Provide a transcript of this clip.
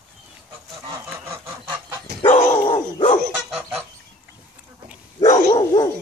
(no speech)